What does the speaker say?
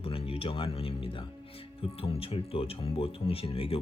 부는 유정한 운입니다. 교통, 철도, 정보, 통신, 외교.